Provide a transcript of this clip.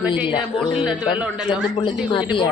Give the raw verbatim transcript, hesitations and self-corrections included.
ഇല്ല. ബോട്ടിലിനകത്ത് വെള്ളം ഉണ്ടല്ലോ. തന്നെ പുള്ളിക്ക് മതിയായി.